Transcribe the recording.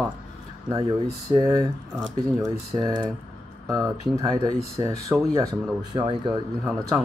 那有一些啊，毕竟有一些平台的一些收益啊什么的，我需要一个银行的账。